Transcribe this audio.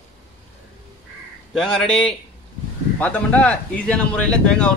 தேங்காய் ரெடி. பார்த்தோம்னா ஈஸியான முறையில் தேங்காய்.